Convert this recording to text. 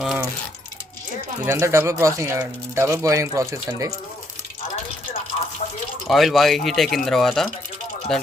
ఇదంతా double boiling process అండి. Oil బాగా హీట్ ఎక్కిన తర్వాత.